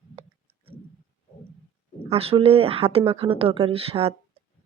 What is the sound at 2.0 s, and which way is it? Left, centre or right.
Speech, right.